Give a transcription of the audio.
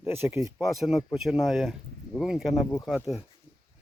Десь якийсь пасинок починає, брунька набухати.